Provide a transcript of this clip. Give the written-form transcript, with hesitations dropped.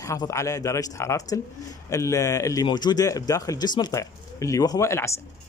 يحافظ على درجه حرارة اللي موجودة بداخل جسم الطير اللي وهو العسل.